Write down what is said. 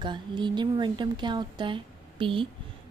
का linear momentum क्या होता है? पी।